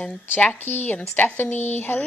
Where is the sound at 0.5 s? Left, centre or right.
Left.